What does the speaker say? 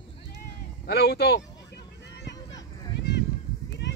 Dale, Augusto.